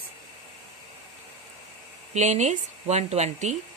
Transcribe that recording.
Plane is 120.